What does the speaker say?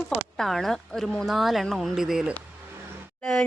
പൊട്ടാണ്, ഒരു മൂന്നാലെണ്ണം ഉണ്ട് ഇതിൽ.